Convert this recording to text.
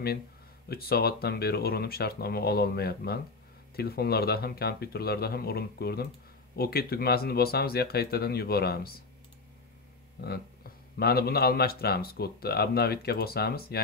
Men 3 soatdan beri urinib shartnoma ololmayapman. Telefonlarda ham, kompyuterlarda ham urinib ko'rdim. OK tugmasini bosamiz ya qaytadan yuboramiz. Mana buni almashtiramiz kodni. Обновить ga bosamiz.